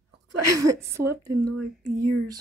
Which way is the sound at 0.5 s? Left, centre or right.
Centre.